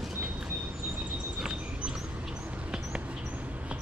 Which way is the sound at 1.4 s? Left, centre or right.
Right.